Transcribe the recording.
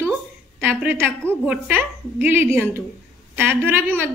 ତାପରେ ତାକୁ ଗୋଟା ଗିଳି ଦିଅନ୍ତୁ। ତା ଦ୍ୱାରା ବି।